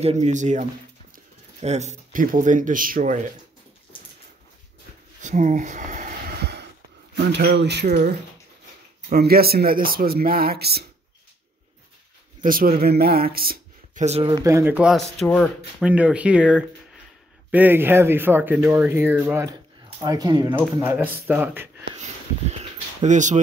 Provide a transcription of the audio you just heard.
Good museum if people didn't destroy it. So, not entirely sure. But I'm guessing that this was Max. This would have been Max, because there would have been a glass door window here. Big, heavy fucking door here, but I can't even open that. That's stuck. But this